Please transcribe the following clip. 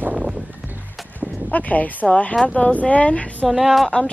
Okay, so I have those in. So now I'm